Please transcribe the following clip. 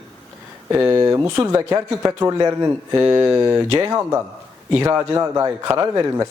Musul ve Kerkük petrollerinin Ceyhan'dan ihracına dair karar verilmesi.